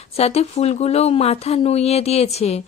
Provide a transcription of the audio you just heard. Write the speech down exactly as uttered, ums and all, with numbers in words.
সাথে ফুলগুলোও মাথা নুইয়ে দিয়েছে।